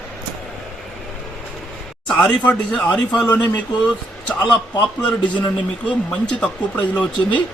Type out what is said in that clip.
Arifa design, ఆరిఫాలోనే మీకు చాలా popular design అండి. మీకు మంచి తక్కువ ప్రైస్ లో వచ్చింది.